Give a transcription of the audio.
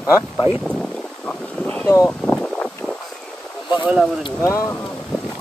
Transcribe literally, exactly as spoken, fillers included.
Hah? Pahit? Itu. Kumbang heula meureun. Ah.